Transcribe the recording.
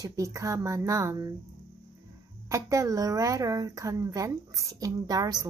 To become a nun. At the Loreto Convent in Dar es.